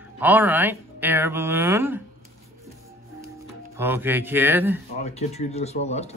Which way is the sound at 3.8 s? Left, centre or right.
Centre.